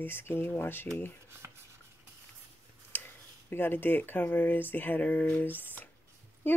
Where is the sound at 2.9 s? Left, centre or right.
Left.